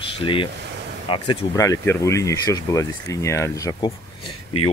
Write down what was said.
Шли. А, кстати, убрали первую линию. Еще же была здесь линия лежаков. Ее